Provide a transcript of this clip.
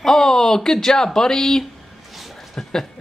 Oh, good job, buddy.